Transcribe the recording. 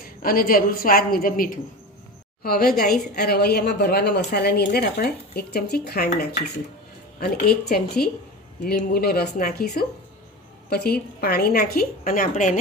અને જરૂર સ્વાદ મુજબ મીઠું. હવે ગાઈસ, આ રવૈયામાં ભરવાના મસાલાની અંદર આપણે 1 ચમચી ખાંડ નાખીશું અને 1 ચમચી લીંબુનો રસ નાખીશું. પછી પાણી નાખી અને આપણે એને